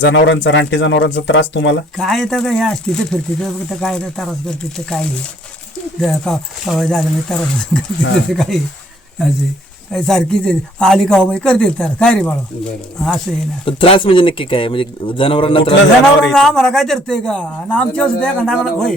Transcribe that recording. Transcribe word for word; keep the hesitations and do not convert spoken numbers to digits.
जनावरांचा, रानटी जनावरांचा त्रास तुम्हाला? काय येतं का हे असते तर फिरते तर फक्त काय तर त्रास करते तर काय आहे? ज- का कवा झालं म्हणजे त्रास करते तर काय आहे? असे काय सारखीच आहे. आली का बाई करते त्रास काय रे बाळा, असं आहे ना. पण त्रास म्हणजे नक्की काय? म्हणजे जनावरांना त्रास? कुठला जनावर? जनावरांना आम्हाला काय करते का आणि आमच्या सुद्धा एका टायमाला होय.